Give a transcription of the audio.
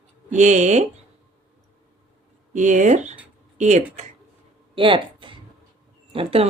ஏ இர் இத், எர்த். அடுத்து நம்ம.